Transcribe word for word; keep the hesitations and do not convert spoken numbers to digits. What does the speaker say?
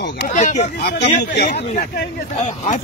होगा? देखिए, आपका मुंह क्या होगा?